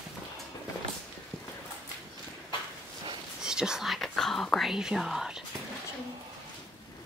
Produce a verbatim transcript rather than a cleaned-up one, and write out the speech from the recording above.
It's just like a car graveyard.